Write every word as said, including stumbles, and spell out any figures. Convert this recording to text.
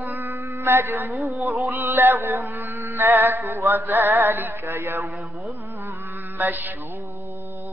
مجموع له الناس وذلك يوم مشهود.